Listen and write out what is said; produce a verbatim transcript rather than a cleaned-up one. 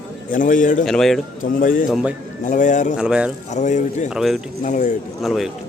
ఎనభై ఏడు. ఎనభై ఏడు. తొంభై. తొంభై. నలభై ఆరు. నలభై ఆరు. అరవై ఒకటి. అరవై ఒకటి. నలభై ఒకటి. నలభై ఒకటి.